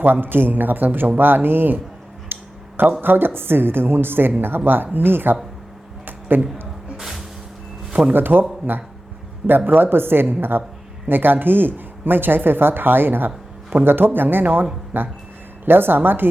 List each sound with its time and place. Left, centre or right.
0.0 s speech: right
2.3 s a sound: right
3.0 s speech: right
6.1 s a sound: right
6.9 s music: centre
8.1 s speech: right